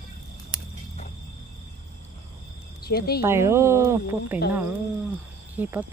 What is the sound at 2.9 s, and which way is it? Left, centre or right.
Speech, left.